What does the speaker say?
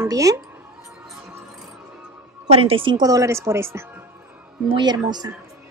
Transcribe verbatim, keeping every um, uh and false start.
También cuarenta y cinco dólares por esta. Muy hermosa.